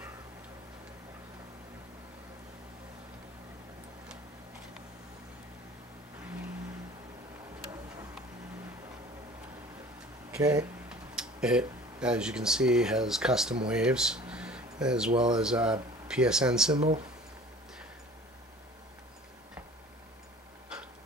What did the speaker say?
Okay, it, as you can see, has custom waves as well as a PSN symbol.